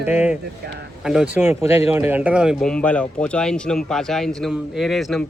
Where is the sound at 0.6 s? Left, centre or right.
Right.